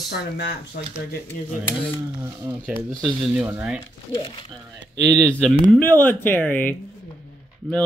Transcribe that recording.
Starting to match, like they're getting, you're getting. Yeah, okay, this is the new one, right? Yeah. All right. It is the military.